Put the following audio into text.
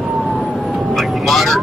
Like modern.